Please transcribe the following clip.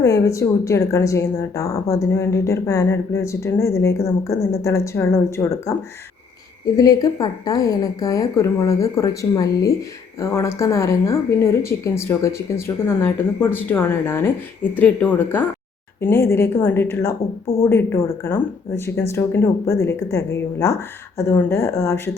വേവിച്ച് ഊറ്റിയെടുക്കുകയാണ് ചെയ്യുന്നത് കേട്ടോ. അപ്പോൾ അതിന് വേണ്ടിയിട്ട് ഒരു പാൻ അടുപ്പിൽ വെച്ചിട്ടുണ്ട്. ഇതിലേക്ക് നമുക്ക് നല്ല തിളച്ച വെള്ളം ഒഴിച്ചു കൊടുക്കാം. ഇതിലേക്ക് പട്ട, ഏലക്കായ, കുരുമുളക്, കുറച്ച് മല്ലി, ഉണക്ക നാരങ്ങ, പിന്നെ ഒരു ചിക്കൻ സ്റ്റോക്ക് നന്നായിട്ടൊന്ന് പൊടിച്ചിട്ട് വേണം ഇടാൻ. ഇത്ര ഇട്ട് കൊടുക്കുക. പിന്നെ ഇതിലേക്ക് വേണ്ടിയിട്ടുള്ള ഉപ്പ് കൂടി ഇട്ട് കൊടുക്കണം. ചിക്കൻ സ്റ്റോക്കിന്റെ ഉപ്പ് ഇതിലേക്ക് തികയൂല, അതുകൊണ്ട് ആവശ്യത്തിന്.